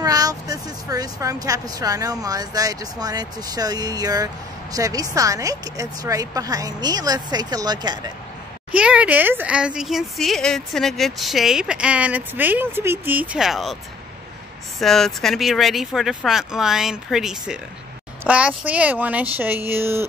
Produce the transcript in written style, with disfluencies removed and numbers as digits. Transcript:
Ralph, this is Firuz from Capistrano Mazda. I just wanted to show you your Chevy Sonic. It's right behind me. Let's take a look at it. Here it is. As you can see, it's in a good shape and it's waiting to be detailed. So it's going to be ready for the front line pretty soon. Lastly, I want to show you